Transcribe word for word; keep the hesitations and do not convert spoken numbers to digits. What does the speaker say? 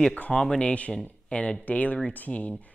A combination and a daily routine.